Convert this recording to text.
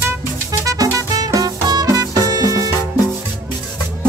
(no speech)